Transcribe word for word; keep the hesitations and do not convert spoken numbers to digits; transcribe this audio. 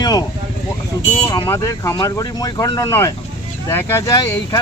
শুধু আমাদের খামারগড়ি মৈখণ্ড নয়, দেখা যায় এইখানে।